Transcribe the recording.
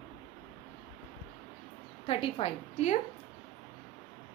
35। Clear?